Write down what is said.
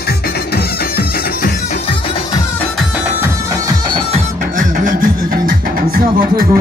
Mustafa.